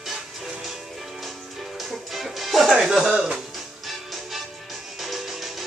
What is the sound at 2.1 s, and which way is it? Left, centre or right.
Music, centre.